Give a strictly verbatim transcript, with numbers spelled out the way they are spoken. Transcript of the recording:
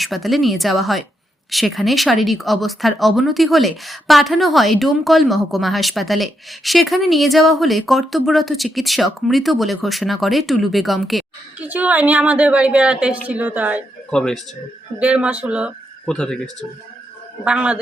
হাসপাতালে নিয়ে যাওয়া হয়। সেখানে শারীরিক অবস্থার অবনতি হলে পাঠানো হয় ডোমকল মহকুমা হাসপাতালে। সেখানে নিয়ে যাওয়া হলে কর্তব্যরত চিকিৎসক মৃত বলে ঘোষণা করে টুলু বেগমকে। কিছু হয়নি, আমাদের বাড়ি বেড়াতে এসেছিল তাই। কবে এসেছিল? দেড় মাস হলো। কোথা থেকে এসেছিল? বাংলাদেশ।